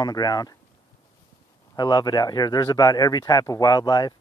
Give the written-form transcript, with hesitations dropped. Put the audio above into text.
On the ground. I love it out here. There's about every type of wildlife.